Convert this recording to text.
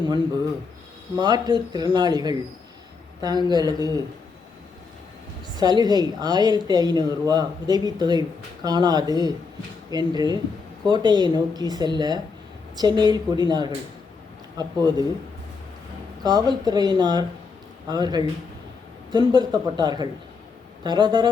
முன்பு மாற்றுத்திறனாளிகள் தங்களது சலுகை 1500 ரூபா உதவித்தொகை காணாது என்று கோட்டையை நோக்கி செல்ல சென்னையில் கூடினார்கள். அப்போது காவல்துறையினார் அவர்கள் துன்புறுத்தப்பட்டார்கள். தரதர.